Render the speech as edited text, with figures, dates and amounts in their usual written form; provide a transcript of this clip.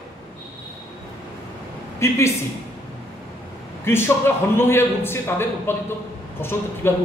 PPC, কৃষকরা হন্য হয়ে ঘুরছে তাদের উৎপাদিত ফসল কিভাবে।